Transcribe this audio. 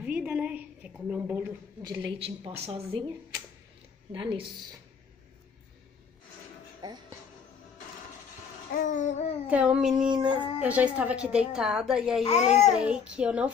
Vida, né? Quer comer um bolo de leite em pó sozinha? Dá nisso. Então, meninas, eu já estava aqui deitada e aí eu lembrei que eu não